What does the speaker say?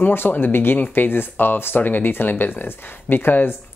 More so in the beginning phases of starting a detailing business, because